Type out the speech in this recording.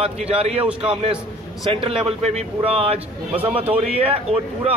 की जा रही है, उसका हमने सेंट्रल लेवल पे भी पूरा आज मजम्मत हो रही है और पूरा।